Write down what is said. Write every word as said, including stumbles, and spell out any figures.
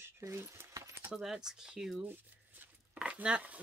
Street. So that's cute. Not.